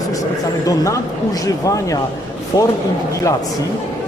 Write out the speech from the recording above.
Służb Specjalnych do nadużywania form inwigilacji.